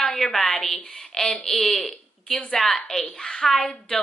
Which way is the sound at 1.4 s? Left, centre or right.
Centre.